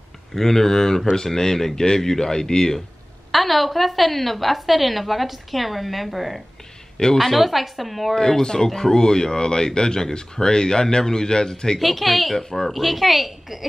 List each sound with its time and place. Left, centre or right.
0.3 s speech: centre
3.3 s a woman's voice: centre
8.1 s speech: centre
11.8 s a woman's voice: centre
12.4 s speech: centre
12.7 s a woman's voice: centre